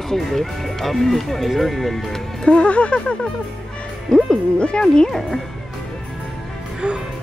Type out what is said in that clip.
To lift up his beard and then do it. Ooh, look down here.